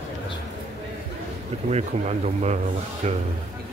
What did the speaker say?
لكم وينكم عندهم واحد.